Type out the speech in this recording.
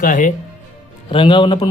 आहे. रंगावरनं पण.